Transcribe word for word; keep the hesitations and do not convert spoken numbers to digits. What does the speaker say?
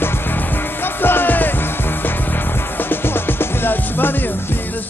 Fill out your money and feel.